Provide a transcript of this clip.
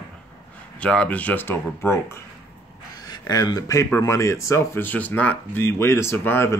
Job is just over broke. And the paper money itself is just not the way to survive in